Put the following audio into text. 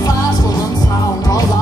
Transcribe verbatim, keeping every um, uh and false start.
Faster than sound, 'cause